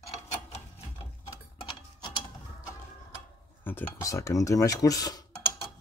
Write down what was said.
Até porque o Saka não tem mais curso.